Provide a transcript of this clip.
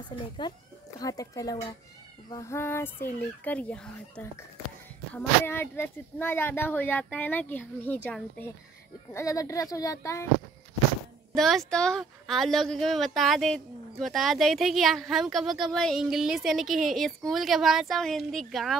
से लेकर कहाँ तक फैला हुआ है, वहाँ से लेकर यहाँ तक। हमारे यहाँ ड्रेस इतना ज़्यादा हो जाता है ना कि हम ही जानते हैं, इतना ज़्यादा ड्रेस हो जाता है। दोस्तों, आप लोगों को मैं बता दे थे कि हम कभी कभी इंग्लिश यानी कि स्कूल के भाषा और हिंदी गाँव।